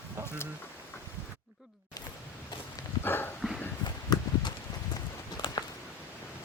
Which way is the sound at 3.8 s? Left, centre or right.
Left.